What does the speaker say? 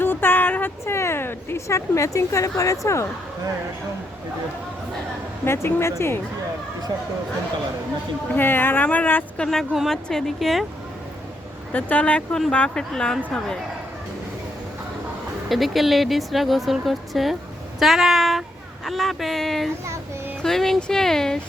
জুতার হচ্ছে T shirt matching করে পরেছো? হ্যাঁ, একদম এই যে। Matching matching. টি শার্ট তো সেম কালারের, ম্যাচিং। হ্যাঁ, আর আমার রাজকন্যা ঘুমাচ্ছে এদিকে। তো চলো, এখন বাফেট লাঞ্চ হবে। এদিকে লেডিসরা গোসল করছে। চারা, আল্লাহ হাফেজ। সুইমিং শেষ।